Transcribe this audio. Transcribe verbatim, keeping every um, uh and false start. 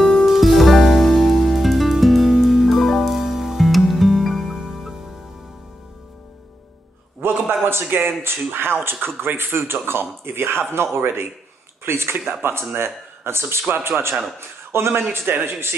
Welcome back once again to how to cook great food dot com. If you have not already, please click that button there and subscribe to our channel. On the menu today, and as you can see,